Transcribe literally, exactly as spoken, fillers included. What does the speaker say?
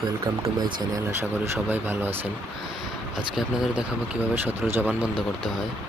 Welcome to my channel. আশা করি সবাই ভালো আছেন। আজকে আপনাদের দেখাবো কিভাবে শত্রুর জবান বন্ধ করতে হয়।